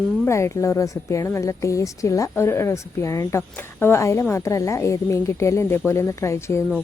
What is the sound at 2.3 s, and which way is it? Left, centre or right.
A woman's voice, left.